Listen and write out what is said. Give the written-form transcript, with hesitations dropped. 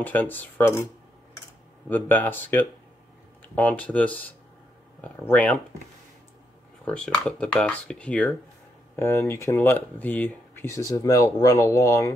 Contents from the basket onto this ramp. Of course, you'll put the basket here, and you can let the pieces of metal run along.